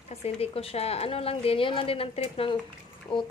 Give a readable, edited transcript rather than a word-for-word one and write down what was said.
Kasi hindi ko siya, ano lang din, yun lang din ang trip ng